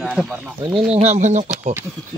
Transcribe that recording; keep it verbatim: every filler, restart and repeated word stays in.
Ano na nga manok ko?